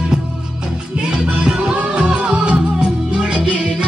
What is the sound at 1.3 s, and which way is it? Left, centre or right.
Music, right.